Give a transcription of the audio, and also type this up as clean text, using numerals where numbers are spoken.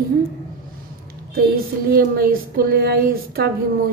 तो इसलिए मैं इसको ले आई। इसका भी।